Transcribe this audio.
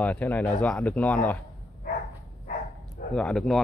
Thế này là dọa được non rồi. Dọa được non.